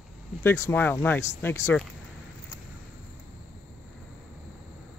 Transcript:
Big smile. Nice. Thank you, sir.